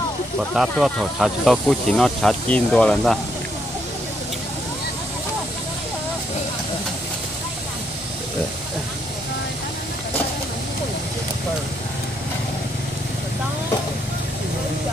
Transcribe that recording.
Puas tab tuaj thaum tshav tsis tau kub chim no tshav ci ntua lawm ntag.